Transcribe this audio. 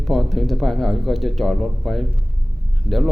พอถึงสะพานขาวก็จะจอดรถไว้ เดี๋ยว